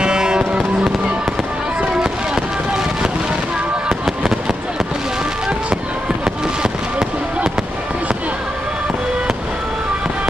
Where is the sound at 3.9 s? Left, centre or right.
Centre.